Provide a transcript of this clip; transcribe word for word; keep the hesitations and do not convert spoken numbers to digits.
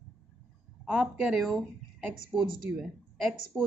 आप कह रहे हो एक्स पॉजिटिव है, एक्स।